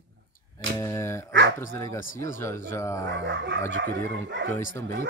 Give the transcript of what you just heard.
Outras delegacias já adquiriram cães também.